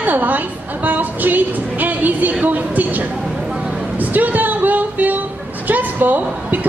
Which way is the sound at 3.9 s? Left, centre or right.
Right.